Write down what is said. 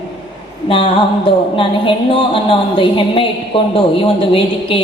ನಾನು ಹೆಣ್ಣು ಅನ್ನೋ ಒಂದು ಹೆಮ್ಮೆ ಇಟ್ಕೊಂಡು ಈ ಒಂದು ವೇದಿಕೆ.